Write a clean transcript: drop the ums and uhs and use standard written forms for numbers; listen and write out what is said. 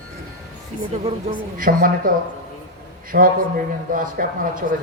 সম্মানিত সহকর্মীবৃন্দ, আজকে আপনারা চলে।